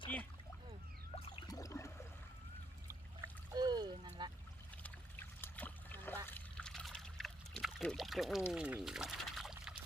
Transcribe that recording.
เออ นั่นละ นั่นละ จุ จุ